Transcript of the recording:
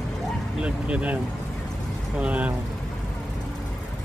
Look at them. Wow.